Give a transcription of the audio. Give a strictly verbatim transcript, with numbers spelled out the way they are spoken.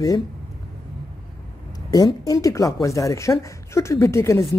way in anti-clockwise direction, so it will be taken as.